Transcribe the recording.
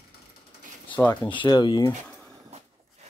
so I can show you.